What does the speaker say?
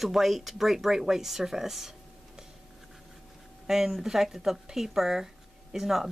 The white, bright, bright white surface. And the fact that the paper is not